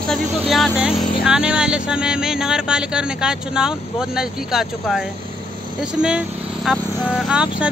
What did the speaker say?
सभी को ज्ञात है कि आने वाले समय में नगर पालिका निकाय चुनाव बहुत नज़दीक आ चुका है। इसमें आप।